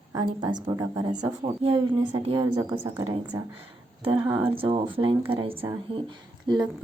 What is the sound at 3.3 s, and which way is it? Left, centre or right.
Speech, centre.